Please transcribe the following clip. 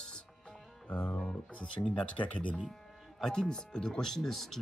For Sangeet Natak Akademi. I think the question is to